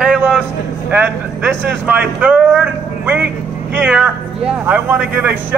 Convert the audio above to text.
Halos, and this is my third week here. Yeah. I want to give a shout